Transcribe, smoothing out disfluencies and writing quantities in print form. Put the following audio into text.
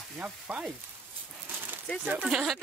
You have five. Save some for.